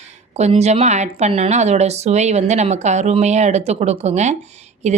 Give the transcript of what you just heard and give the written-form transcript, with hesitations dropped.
கொஞ்சமாக ஆட் பண்ணோன்னா அதோடய சுவை வந்து நமக்கு அருமையாக எடுத்து கொடுக்குங்க. இது.